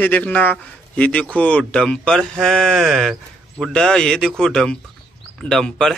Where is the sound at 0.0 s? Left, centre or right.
Left.